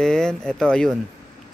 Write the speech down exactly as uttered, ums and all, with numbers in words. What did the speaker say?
Then, ito, ayun.